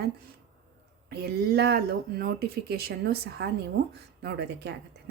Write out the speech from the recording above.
ಎಲ್ಲ ನೋಟಿಫಿಕೇಷನ್ನು ಸಹ ನೀವು ನೋಡೋದಕ್ಕೆ ಆಗುತ್ತೆ.